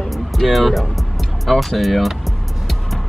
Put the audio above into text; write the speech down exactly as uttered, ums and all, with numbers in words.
Yeah. No. I'll say yeah.